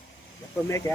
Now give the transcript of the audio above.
எப்பவுமே.